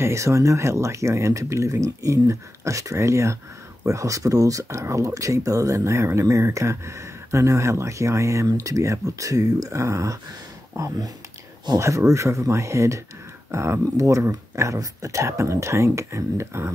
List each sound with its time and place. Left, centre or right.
0.0 s speech: right